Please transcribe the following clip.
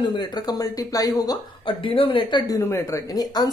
Numerator का multiply होगा और डिनोमिनेटर डिनोमिनेटर यानी।